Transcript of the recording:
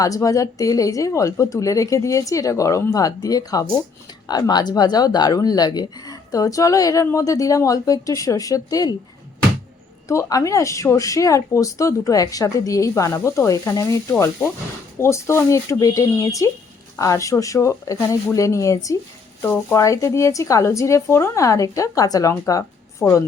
মাছ ভাজার তেল এই যে অল্প তুলে রেখে দিয়েছি, এটা গরম ভাত দিয়ে খাবো, আর মাছ ভাজাও দারুণ লাগে। তো চলো এটার মধ্যে দিলাম অল্প একটু সর্ষের তেল। তো আমি না সর্ষে আর পোস্ত দুটো একসাথে দিয়েই বানাবো। তো এখানে আমি একটু অল্প পোস্ত আমি একটু বেটে নিয়েছি আর সর্ষে এখানে গুলে নিয়েছি। তো কড়াইতে দিয়েছি কালো জিরে ফোড়ন আর একটা কাঁচা লঙ্কা ফোড়ন।